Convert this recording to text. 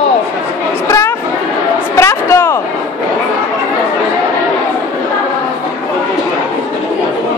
Sprav! Sprav to!